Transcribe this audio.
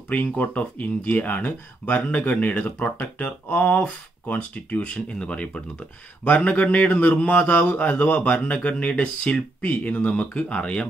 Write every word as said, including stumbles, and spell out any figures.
Supreme court of India ആണ് ഭരണഘടനയുടെ the protector of constitution എന്ന് പറയപ്പെടുന്നത്. ഭരണഘടനയുടെ നിർമ്മാതാവ് അഥവാ ഭരണഘടനയുടെ ശില്പി എന്ന് നമുക്ക് അറിയാം.